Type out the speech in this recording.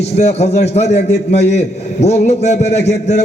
Ve kazançlar elde etmeyi, bolluk ve bereketlere.